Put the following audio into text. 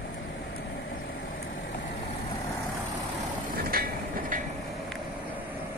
(no speech)